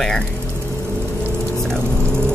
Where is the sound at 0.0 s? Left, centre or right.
Centre.